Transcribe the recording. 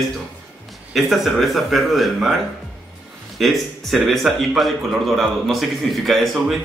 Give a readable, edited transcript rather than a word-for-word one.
Esta cerveza Perro del Mar es cerveza IPA de color dorado. No sé qué significa eso, güey.